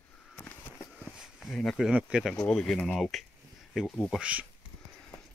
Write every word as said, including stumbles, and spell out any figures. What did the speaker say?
Ei näköjään ole ketään, kun ovikin on auki. Ei lukossa.